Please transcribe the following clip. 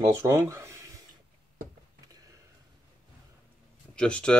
Smells strong. Just